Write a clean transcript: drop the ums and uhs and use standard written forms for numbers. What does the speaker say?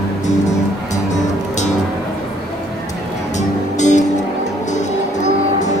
(no speech)